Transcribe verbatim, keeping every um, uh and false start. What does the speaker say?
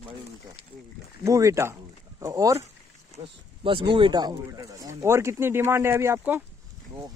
बूवीटा और बस बूवीटा। और कितनी डिमांड है अभी आपको?